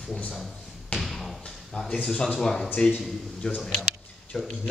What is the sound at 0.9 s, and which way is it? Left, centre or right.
Thump, centre.